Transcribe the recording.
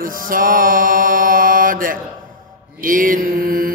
Sad.